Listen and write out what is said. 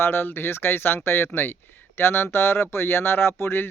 वाढेल हेच काही सांगता येत नाही. त्यानंतर येणारा पुढील.